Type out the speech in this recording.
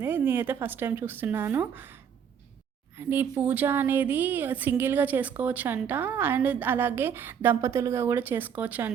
నేనైతే first time చూస్తున్నాను. And ఈ పూజ అనేది సింగిల్గా చేసుకోవచ్చు అంట, అండ్ అలాగే దంపతులుగా కూడా చేసుకోవచ్చు అంట.